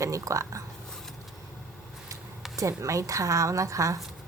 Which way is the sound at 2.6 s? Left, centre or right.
Right.